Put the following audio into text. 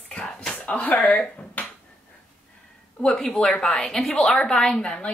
Cups are what people are buying, and people are buying them.